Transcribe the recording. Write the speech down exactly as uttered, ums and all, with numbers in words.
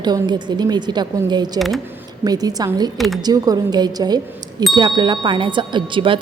ठेवून घेतलेली मेथी टाकून घ्यायची आहे. मेथी चांगली एकजीव करून घ्यायची आहे. इथे आपल्याला पाण्याचा अजिबात.